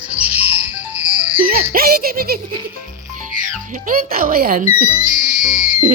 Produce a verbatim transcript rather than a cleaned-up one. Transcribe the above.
Anong tawa yan?